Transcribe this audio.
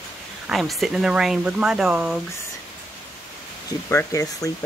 I am sitting in the rain with my dogs. Brooke is asleep.